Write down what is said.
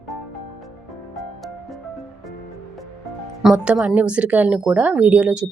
మొత్తం అన్ని ఉసిరికాయలను కూడా వీడియోలో.